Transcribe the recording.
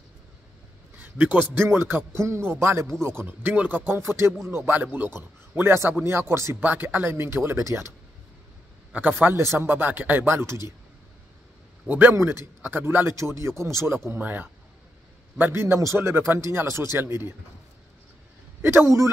Because diŋolu ka kuŋ noo baa le buloo kono, diŋolu ka comfortable noo baa le buloo kono. Wo le ye a saabu niŋ i ye a korosi baake, Ala ye miŋ ke, wo le beteyaata. A ka faalu le samba baake, a ye baalu tu jee. Wo bee mu muŋ ne ti? A ka dulaa le coodi i ye ko musoo la kummaayaa. Bari bii n na musoolu le be fantiɲaa la social media. Ite wuluu.